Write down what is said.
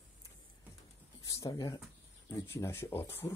Wycina się otwór.